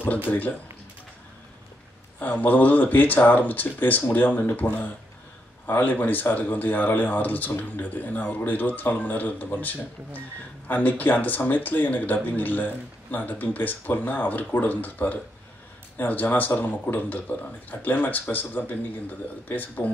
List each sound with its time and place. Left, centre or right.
0.3 s speech: left
2.1 s speech: left